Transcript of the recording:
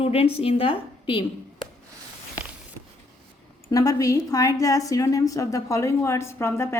Students in the team. Number B, find the synonyms of the following words from the